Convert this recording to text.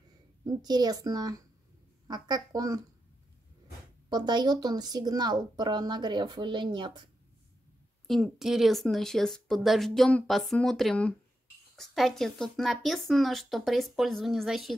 Интересно, а как он подает он сигнал про нагрев или нет? Интересно, сейчас подождем, посмотрим. Кстати, тут написано, что при использовании защиты